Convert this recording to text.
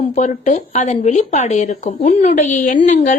பொருட்டு அதன் வெளிப்பாடு இருக்கும். உன்னுடைய எண்ணங்கள்.